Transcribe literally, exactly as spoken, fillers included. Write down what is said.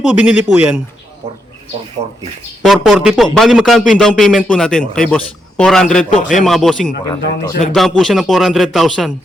Po binili po yan? four forty. four forty po. Bali magkano po yung down payment po natin kay boss? four hundred po. Ayan mga bossing. Nag-down po siya ng four hundred thousand.